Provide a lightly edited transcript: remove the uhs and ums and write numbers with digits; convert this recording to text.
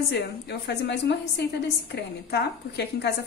Eu vou fazer mais uma receita desse creme, tá? Porque aqui em casa